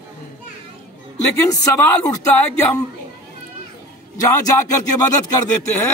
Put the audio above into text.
लेकिन सवाल उठता है कि हम जहां जाकर के मदद कर देते हैं।